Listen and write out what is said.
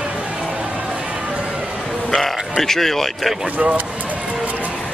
All right, make sure you like that one. Bro.